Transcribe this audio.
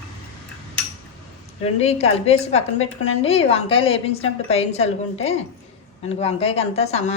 రెండు కలిపేసి పక్కన పెట్టుకునండి. వంకాయలు వేపించినప్పుడు పైన చల్లుకుంటే మనకి వంకాయకి అంతా.